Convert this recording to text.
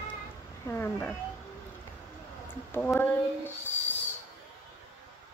Remember, the boys.